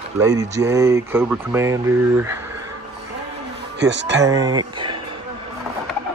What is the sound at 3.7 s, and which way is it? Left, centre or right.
Speech, right.